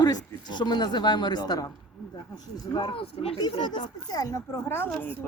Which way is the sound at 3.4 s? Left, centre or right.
Left.